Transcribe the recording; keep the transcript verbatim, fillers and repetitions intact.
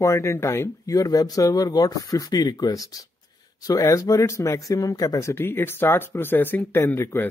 Point in time, your web server got fifty requests. So as per its maximum capacity, it starts processing ten requests.